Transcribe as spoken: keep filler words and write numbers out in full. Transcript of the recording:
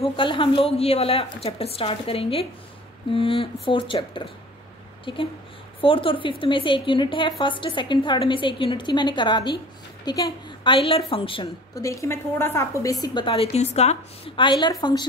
वो कल हम लोग ये वाला चैप्टर स्टार्ट करेंगे, फोर्थ चैप्टर, ठीक है। फोर्थ और फिफ्थ में से एक यूनिट है, first second third में से एक यूनिट थी, मैंने करा दी, ठीक है। आइलर फंक्शन, तो देखिए मैं थोड़ा सा आपको बेसिक बता देती हूँ इसका। Euler function.